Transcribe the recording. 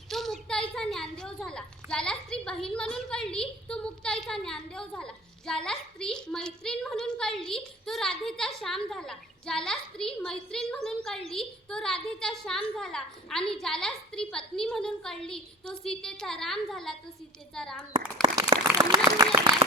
तो मुक्ताईचा ज्ञानदेव झाला. ज्याला स्त्री बहीण म्हणून कळली तो मुक्ताईचा ज्ञानदेव झाला. ज्याला स्त्री मैत्रीण म्हणून कळली तो राधेचा श्याम झाला. ज्याला स्त्री मैत्रीण म्हणून कळली तो राधेचा श्याम झाला. आणि ज्याला स्त्री पत्नी म्हणून कळली तो सीतेचा राम झाला, तो सीतेचा राम झाला. सन्माननीय.